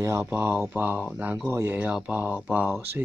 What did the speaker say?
要抱抱，难过也要抱抱，睡。